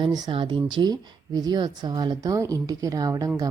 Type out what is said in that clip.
సాధించి విజయోత్సవాలతో ఇంటికి రావడం.